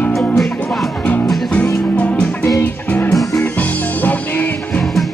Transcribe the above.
Open the walk up to the street from the station. One.